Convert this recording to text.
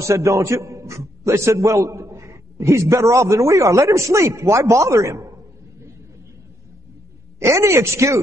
Said, don't you? They said, well, he's better off than we are. Let him sleep. Why bother him? Any excuse.